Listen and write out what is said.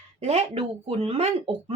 และดูคุณมั่นอก